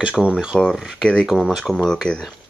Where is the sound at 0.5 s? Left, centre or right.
Centre.